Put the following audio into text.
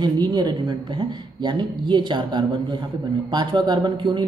Linear arrangement पे हैं, यानी ये 4 कार्बन जो यहाँ पे बने। पांचवा कार्बन क्यों नहीं?